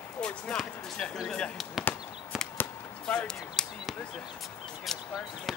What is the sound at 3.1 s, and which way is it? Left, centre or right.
Speech, centre.